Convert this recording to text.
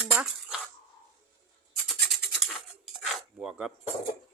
บ่ บวกกับ